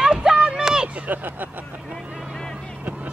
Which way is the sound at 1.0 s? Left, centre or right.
Right.